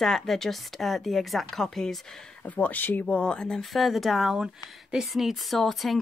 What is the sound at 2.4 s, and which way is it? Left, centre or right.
Speech, left.